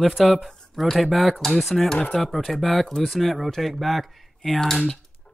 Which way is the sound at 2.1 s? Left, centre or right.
Centre.